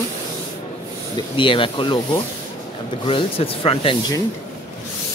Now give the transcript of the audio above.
The Iveco logo of the grills. It's front engined.